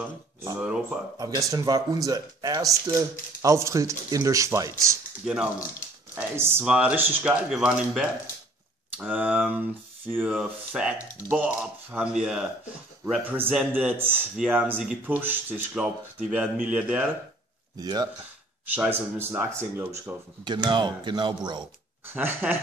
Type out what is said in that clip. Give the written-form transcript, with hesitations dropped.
In Europa. Aber gestern war unser erster Auftritt in der Schweiz. Genau, Mann. Es war richtig geil. Wir waren in Bern. Für Fat Bob haben wir represented. Wir haben sie gepusht. Ich glaube, die werden Milliardäre. Ja. Scheiße, wir müssen Aktien, glaube ich, kaufen. Genau, Bro.